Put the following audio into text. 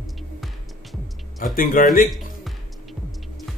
Ating garlic.